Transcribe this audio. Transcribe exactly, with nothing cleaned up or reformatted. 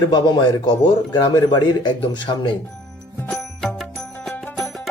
বাবা মায়ের কবর গ্রামের বাড়ির একদম সামনেই।